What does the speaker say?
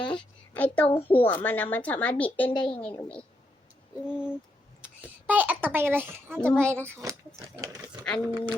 ไอ้ตรงหัวมันนะมันสามารถบีบเต้นได้ยังไงรู้ไหม อืม ไปอันต่อไปกันเลย อันต่อไปนะคะ อัน